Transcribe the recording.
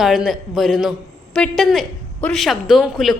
താഴ്ന്ന് വരുന്നു. പെട്ടെന്ന് ഒരു ശബ്ദവും കുലുക്കവും.